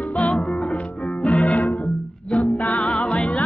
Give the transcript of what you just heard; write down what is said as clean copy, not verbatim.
Yo estaba.